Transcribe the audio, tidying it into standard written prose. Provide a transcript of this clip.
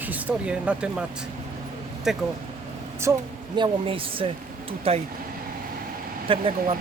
Historię na temat tego, co miało miejsce tutaj pewnego